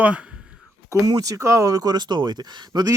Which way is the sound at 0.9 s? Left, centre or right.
Right.